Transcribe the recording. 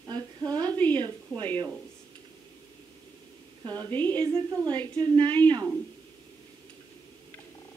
A covey of quails. Covey is a collective noun.